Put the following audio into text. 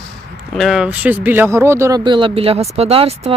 Щось біля городу робила, біля господарства.